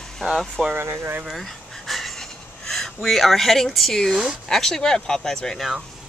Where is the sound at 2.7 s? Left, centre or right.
Centre.